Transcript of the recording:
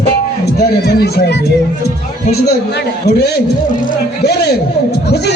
ಇದ್ದಾರೆ, ಬನ್ನಿ ಸಾಹೇಬ್ರೆ. ಹೊಸದಾಗಿ ಗೌಡ್ರೆ, ಗೌಡ್ರೆ, ಹೊಸದಾಗಿ.